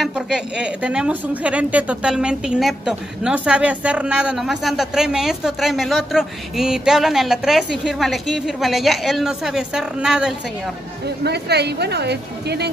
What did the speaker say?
Porque tenemos un gerente totalmente inepto, no sabe hacer nada, nomás anda, tráeme esto, tráeme el otro, y te hablan en la 3 y fírmale aquí, fírmale allá. Él no sabe hacer nada, el señor. Maestra, y bueno, tienen